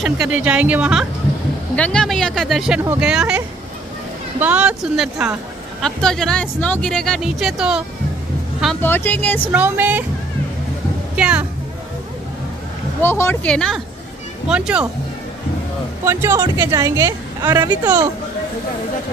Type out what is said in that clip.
दर्शन करने जाएंगे वहाँ। गंगा मैया का दर्शन हो गया है, बहुत सुंदर था। अब तो जरा स्नो गिरेगा नीचे तो हम पहुँचेंगे स्नो में। क्या वो होड़ के ना पोंचो पोंचो ओढ़ के जाएंगे। और अभी तो।